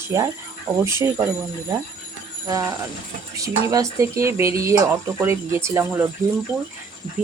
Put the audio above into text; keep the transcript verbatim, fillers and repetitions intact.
Share অবশ্যই করো বন্ধুরা। শিবনিবাস থেকে বেরিয়ে অটো করে গিয়েছিলাম হলো ভীমপুর।